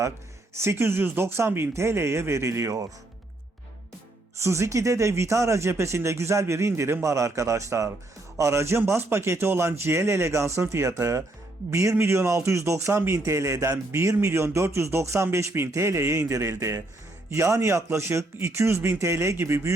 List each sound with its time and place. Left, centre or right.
0.5 s a man's voice: right
4.4 s a man's voice: right